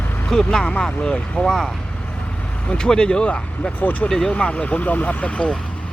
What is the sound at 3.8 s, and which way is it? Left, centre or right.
Speech, left.